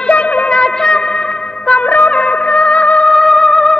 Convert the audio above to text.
ចេញឲ្យឆាប់កុំរំខាន។